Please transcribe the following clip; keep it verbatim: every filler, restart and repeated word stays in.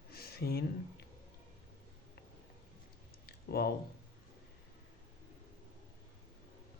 Scene. Wow.